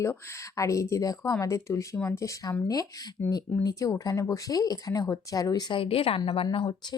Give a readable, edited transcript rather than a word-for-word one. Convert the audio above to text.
আর এই যে দেখো আমাদের তুলসী মঞ্চের সামনে নিচে উঠানে বসেই এখানে হচ্ছে, আর ওই সাইডে রান্নাবান্না হচ্ছে।